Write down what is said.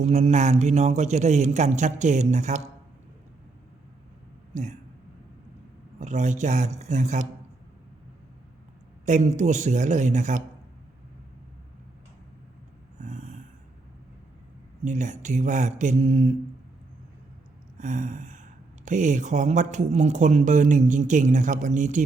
มนานๆพี่น้องก็จะได้เห็นกันชัดเจนนะครับ เนี่ย รอยจารนะครับ เต็มตัวเสือเลยนะครับ นี่แหละถือว่าเป็น พระเอกของวัตถุมงคลเบอร์หนึ่งจริงๆนะครับวันนี้ที่